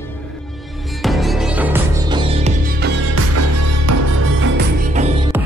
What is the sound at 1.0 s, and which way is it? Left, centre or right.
Music, centre.